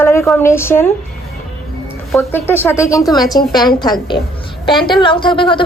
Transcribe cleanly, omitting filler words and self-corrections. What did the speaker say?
কালারের কম্বিনেশন, প্রত্যেকটার সাথে কিন্তু ম্যাচিং প্যান্ট থাকবে। প্যান্টের লং থাকবে কত?